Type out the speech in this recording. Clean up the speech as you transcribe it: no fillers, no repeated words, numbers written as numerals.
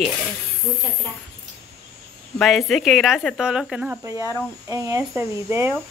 Muchas gracias. Va a decir que gracias a todos los que nos apoyaron en este video.